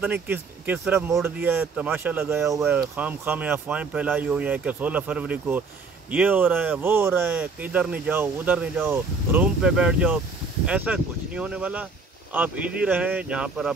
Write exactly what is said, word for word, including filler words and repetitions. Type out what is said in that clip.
नहीं किस किस तरफ मोड़ दिया है, तमाशा लगाया हुआ है, खाम खाम अफवाहें फैलाई हुई हैं कि सोलह फरवरी को ये हो रहा है, वो हो रहा है, कि इधर नहीं जाओ, उधर नहीं जाओ, रूम पे बैठ जाओ। ऐसा कुछ नहीं होने वाला। आप इजी रहें जहाँ पर आप।